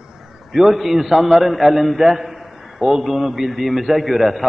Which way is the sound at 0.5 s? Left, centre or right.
Centre.